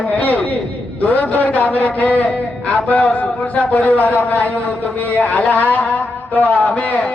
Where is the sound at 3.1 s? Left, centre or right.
Left.